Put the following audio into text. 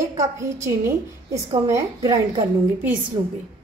1 cup ही चीनी, इसको मैं ग्राइंड कर लूँगी, पीस लूँगी।